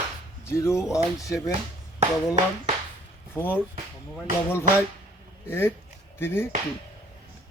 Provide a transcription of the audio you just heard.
01711455832।